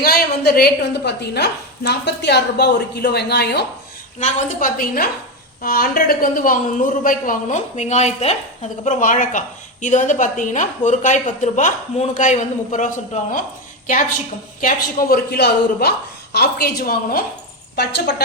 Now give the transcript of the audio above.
வெங்காயம் வந்து ரேட் வந்து பார்த்தீங்கன்னா 46 ரூபாய் ஒரு கிலோ வெங்காயம். நாங்கள் வந்து பார்த்தீங்கன்னா 100க்கு வந்து வாங்கணும், 100 ரூபாய்க்கு வாங்கணும் வெங்காயத்தை. அதுக்கப்புறம் வாழைக்காய் இது வந்து பார்த்தீங்கன்னா ஒரு காய் 10 ரூபா, 3 காய் வந்து 30 ரூபா சொல்லிட்டு வாங்கணும். கேப்சிகம் ஒரு கிலோ 60 ரூபா, ஹாஃப் கேஜி வாங்கணும். பச்சை.